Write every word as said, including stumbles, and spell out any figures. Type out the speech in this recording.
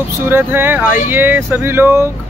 खूबसूरत है। आइए सभी लोग।